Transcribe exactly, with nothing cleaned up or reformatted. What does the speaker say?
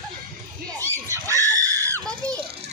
Babi.